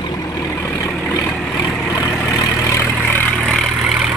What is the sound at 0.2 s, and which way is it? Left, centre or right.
Vehicle, left.